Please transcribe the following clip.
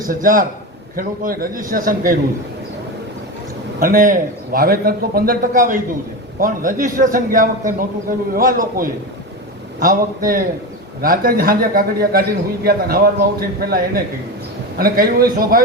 હજાર ખેડૂતોએ રજીસ્ટ્રેશન કર્યું છે અને વાવેતર તો 15% વધ્યું છે, પણ રજીસ્ટ્રેશન ગયા વખતે નહોતું કર્યું એવા લોકોએ આ વખતે રાતે જ સાંજે કાગળિયા કાઢીને સૂઈ ગયા હતા અને સવારમાં ઉઠીને પહેલાં એને કર્યું અને કર્યું એ સ્વાભાવિક.